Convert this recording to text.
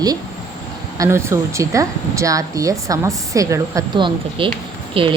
ಅನುಸೂಚಿತ ಜಾತಿಯ ಸಮಸ್ಯೆಗಳು 10 ಅಂಕಕ್ಕೆ ಕೇಳಿ.